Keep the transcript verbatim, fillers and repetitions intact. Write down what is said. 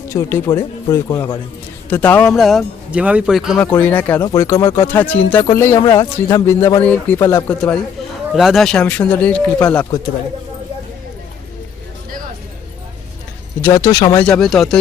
চটি পরে পরিক্রমা করেন। তো তাও আমরা যেভাবেই পরিক্রমা করি না কেন, পরিক্রমার কথা চিন্তা করলেই আমরা শ্রীধাম বৃন্দাবনের কৃপা লাভ করতে পারি, রাধা শ্যামসুন্দরের কৃপা লাভ করতে পারি। যত সময় যাবে ততই।